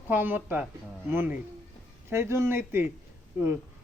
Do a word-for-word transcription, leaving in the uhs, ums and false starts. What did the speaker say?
ক্ষমতা মনের, সেই জন্যই তো।